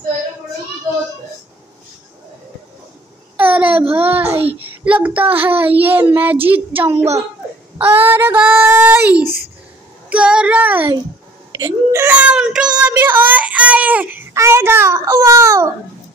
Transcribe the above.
अरे भाई लगता है ये मैं जीत जाऊंगा। अरे गाइस कर रहा है राउंड 2 अभी आएगा। वाओ।